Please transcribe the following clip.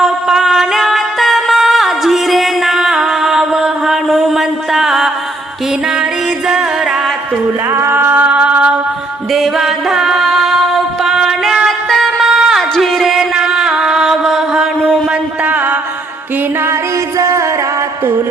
पाण्यात माझी रे नाव हनुमंता, किनारी जरा तुला. देवा धाव पाण्यात माझी रे नाव हनुमंता, किनारी जरा तुला.